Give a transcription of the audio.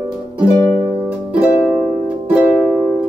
(no speech)